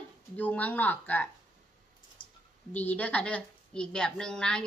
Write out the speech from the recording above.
อยู่เมืองนอกก็ดีเด้อค่ะเด้อ อีกแบบหนึ่งนะ